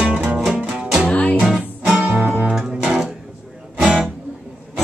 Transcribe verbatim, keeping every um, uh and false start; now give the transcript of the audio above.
Nice.